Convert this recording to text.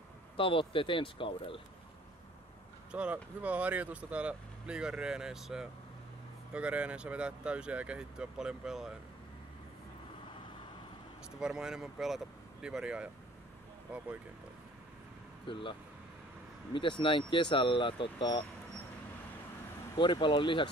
Tavoitteet ensi kaudelle? Saada hyvää harjoitusta täällä liigan reeneissä ja joka reeneissä vetää täysiä ja kehittyä paljon pelaajana. Sitten varmaan enemmän pelata divaria ja A-poikien paljon. Kyllä. Mites näin kesällä koripallon lisäksi?